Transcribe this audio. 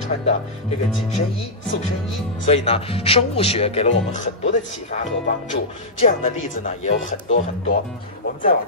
穿的这个紧身衣、塑身衣。所以呢，生物学给了我们很多的启发和帮助。这样的例子呢，也有很多很多。我们再往。